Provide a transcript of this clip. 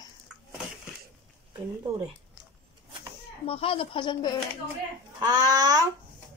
ꯀꯩꯅꯣꯝ ꯇꯧꯔꯦ꯫ ꯃꯈꯥꯗ ꯐꯥꯖꯟꯕ ꯑꯣꯏꯔꯝꯅꯤ꯫ ꯍꯥꯎ꯫